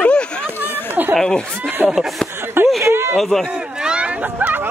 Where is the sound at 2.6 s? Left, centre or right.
Right.